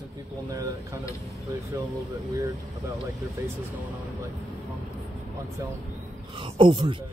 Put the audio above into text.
Some people in there that kind of really feel a little bit weird about like their faces going on like on film. Over.